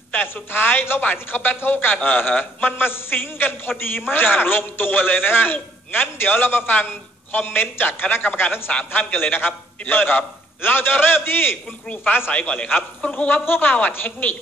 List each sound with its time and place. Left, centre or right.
0.1 s a man's voice: left
12.3 s a woman's voice: left